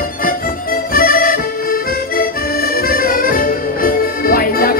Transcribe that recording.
Guayna.